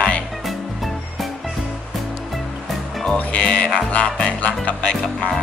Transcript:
โอเคอ่ะลากไปลากกลับไปกลับมา